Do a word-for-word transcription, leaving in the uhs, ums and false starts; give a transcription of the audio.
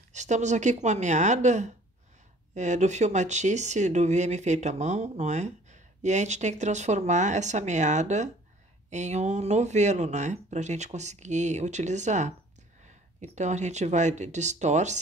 Estamos aqui com uma meada é, do fio Matisse, do V M feito à mão, não é? E a gente tem que transformar essa meada em um novelo, não é? Pra gente conseguir utilizar. Então, a gente vai, distorce.